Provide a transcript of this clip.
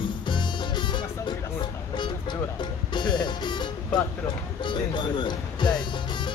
1, 2, 3, 4, 5, 6.